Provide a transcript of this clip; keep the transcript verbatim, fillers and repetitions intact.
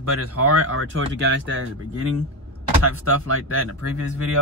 But it's hard. I already told you guys that in the beginning, type stuff like that in the previous video.